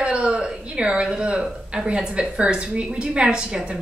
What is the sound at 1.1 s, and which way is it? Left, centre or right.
A woman's voice, right.